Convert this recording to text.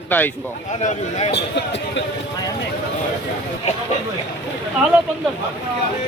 છો. હાલો 15.